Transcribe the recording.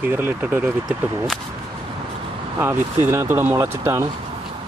കീറലിട്ടിട്ടൊരു വിത്തിട്ട് പോകും. ആ വിത്ത് ഇതിനകത്തൂടെ മുളച്ചിട്ടാണ്.